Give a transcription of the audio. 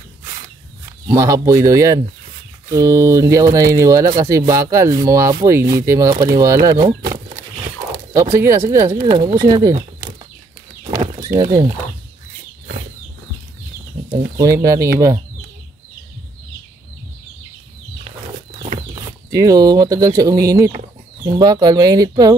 Mahapoy daw yan. So hindi ako naniniwala kasi bakal, mahapoy, hindi tayo makapaniwala, no? Oh, sige lang, sige lang, sige lang. Ubusin natin. Ubusin natin. Kunin pa natin iba. Pero matagal siya uminit. Yung bakal, mainit pa, oh.